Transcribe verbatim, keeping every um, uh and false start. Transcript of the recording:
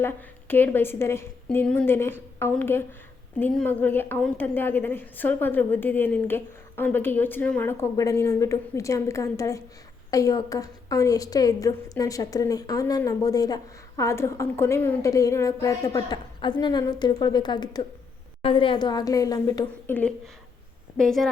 ಕೇಡು ಬಯಸಿದ್ದಾನೆ. ನಿನ್ನ ಮುಂದೆನೇ ಅವನಿಗೆ, ನಿನ್ನ ಮಗಳಿಗೆ ಅವನ ತಂದೆ ಆಗಿದ್ದಾನೆ. ಸ್ವಲ್ಪ ಆದರೂ ಬುದ್ಧಿ ಇದೆಯಾ ನಿನಗೆ? ಅವನ ಬಗ್ಗೆ ಯೋಚನೆ ಮಾಡೋಕೆ ಹೋಗಬೇಡ ನೀನು ಅಂದ್ಬಿಟ್ಟು ವಿಜಯಾಂಬಿಕಾ ಅಂತಾಳೆ. ಅಯ್ಯೋ ಅಕ್ಕ, ಅವನು ಎಷ್ಟೇ ಇದ್ದರೂ ನನ್ನ ಶತ್ರುನೇ, ಅವನು ನಾನು ನಂಬೋದೇ ಇಲ್ಲ. ಆದರೂ ಅವ್ನ ಕೊನೆ ಮೂಮೆಂಟಲ್ಲಿ ಏನು ಹೇಳೋಕೆ ಪ್ರಯತ್ನ ಪಟ್ಟ, ಅದನ್ನು ನಾನು ತಿಳ್ಕೊಳ್ಬೇಕಾಗಿತ್ತು. ಆದರೆ ಅದು ಆಗಲೇ ಇಲ್ಲ ಅಂದ್ಬಿಟ್ಟು ಇಲ್ಲಿ ಬೇಜಾರು.